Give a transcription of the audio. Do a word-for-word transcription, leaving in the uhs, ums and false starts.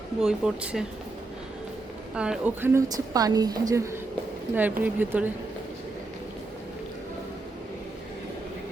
বই পড়ছে। আর ওখানে হচ্ছে পানি, যে লাইব্রেরির ভেতরে।